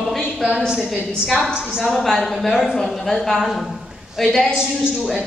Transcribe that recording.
Børnestafetten skabt i samarbejde med Maryfonden og Red Barnet. Og i dag synes du, at